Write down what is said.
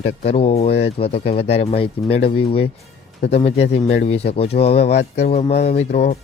કરવો હોય અથવા તો કે વધારે માહિતી મેળવવી હોય તો તમે ત્યાંથી મેળવી શકો છો. હવે વાત કરવામાં આવે મિત્રો.